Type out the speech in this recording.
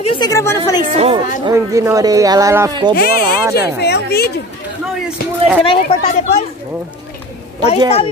Viu você gravando, eu falei, safado. Eu ignorei ela, ela ficou bolada. Jennifer, é um vídeo. Não, e esse moleque. Você vai recortar depois? Ô, Jennifer.